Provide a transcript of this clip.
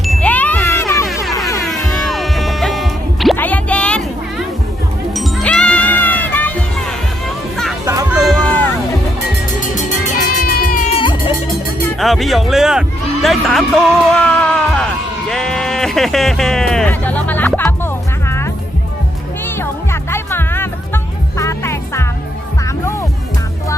เย้ ใจเย็นๆเย้ ได้อีกแล้ว สามตัว อ้าวพี่หยงเลือกได้สามตัว เย้ เดี๋ยวเรามารับปลาโป่งนะคะ พี่หยงอยากได้มา มันต้องปลาแตกสามลูกสามตัว